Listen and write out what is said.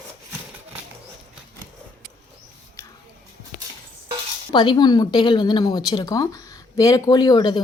13 முட்டைகள் வந்து நம்ம வச்சுருக்கோம். வேறு கோழியோடது.